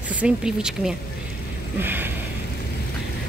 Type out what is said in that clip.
Со своими привычками.